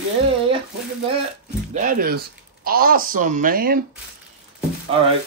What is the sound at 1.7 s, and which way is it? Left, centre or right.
Speech, right.